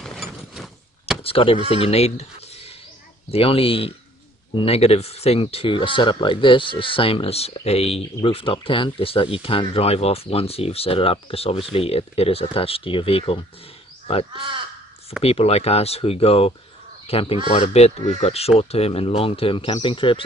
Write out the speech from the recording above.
It's got everything you need. The only negative thing to a setup like this is same as a rooftop tent, is that you can't drive off once you've set it up, because obviously it is attached to your vehicle. But for people like us who go camping quite a bit, we've got short-term and long-term camping trips.